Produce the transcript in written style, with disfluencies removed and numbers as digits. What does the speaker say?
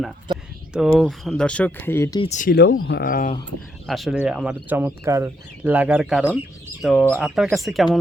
না। তো দর্শক, এটি ছিল আসলে আমার চমৎকার লাগার কারণ। তো আপনার কাছে কেমন?